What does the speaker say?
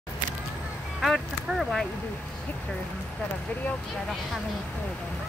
I would prefer why you do pictures instead of video because I don't have any tools on.